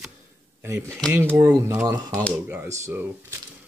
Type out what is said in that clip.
And a Pangoro non-holo, guys. So